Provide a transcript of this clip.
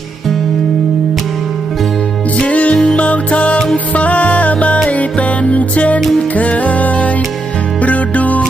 ยืนมองท้องฟ้าไม่เป็นเช่นเคย ฤดู